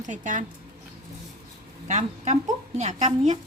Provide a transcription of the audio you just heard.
ใส่จาน กำปุ๊บเนี่ยกำเนี้ย